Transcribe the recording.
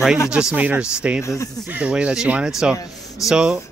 Right? You just made her stay the way that she wanted. So.